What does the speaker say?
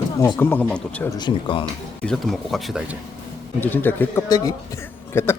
금방금방 또 채워주시니까 디저트 먹고 갑시다. 이제 진짜 게 껍데기? 게딱.